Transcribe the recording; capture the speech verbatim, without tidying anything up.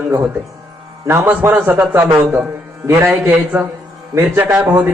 होते. नामस्मरण सतत चालू होतं. गिराईक यायचं, मिरच्या काय भाव?